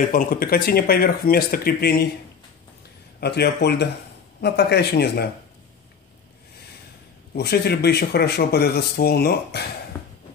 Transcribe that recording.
Планку Пикатинни поверх вместо креплений от Леопольда. Но пока еще не знаю. Глушитель бы еще хорошо под этот ствол, но.